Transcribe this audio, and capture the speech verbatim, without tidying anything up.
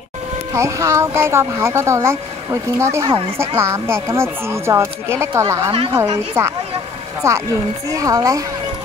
喺烤雞個牌嗰度呢，會見到啲紅色籃嘅，咁啊自助自己拎個籃去摘，摘完之後呢。